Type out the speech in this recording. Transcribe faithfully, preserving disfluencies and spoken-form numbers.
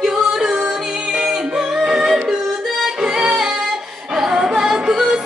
夜になるだけ淡く。